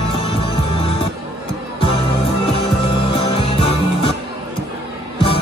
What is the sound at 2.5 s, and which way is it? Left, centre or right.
Music, centre.